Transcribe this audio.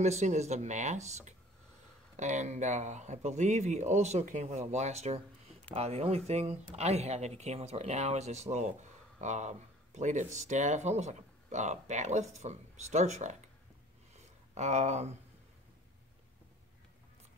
Missing is the mask, and I believe he also came with a blaster. The only thing I have that he came with right now is this little bladed staff, almost like a bat'leth from Star Trek.